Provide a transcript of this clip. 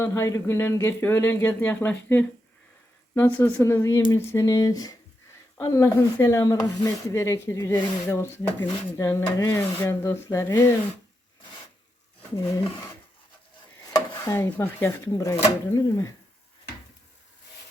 Hayırlı günlerim geçti. Öğlen geldi yaklaştı. Nasılsınız, iyi misiniz? Allah'ın selamı, rahmeti, bereketi üzerimizde olsun hepimizin canlarım, can dostlarım. Evet. Ay bak yaktım burayı, gördünüz mü?